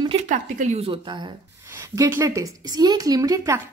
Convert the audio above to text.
Limited practical use होता है। गेटले test, ये एक लिमिटेड।